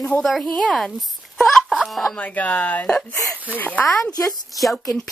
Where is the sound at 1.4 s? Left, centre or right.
Centre.